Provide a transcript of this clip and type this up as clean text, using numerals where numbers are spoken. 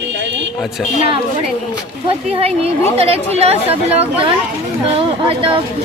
আচ্ছা। না, পড়েনি, ক্ষতি হয়নি। ভিতরে ছিল সব লোকজন, তো হয়তো।